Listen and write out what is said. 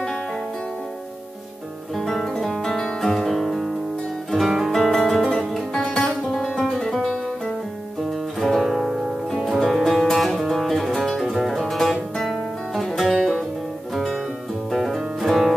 (no speech)